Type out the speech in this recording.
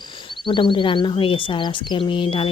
মোটামুটি রান্না হয়ে গেছে। আর আজকে আমি ডালের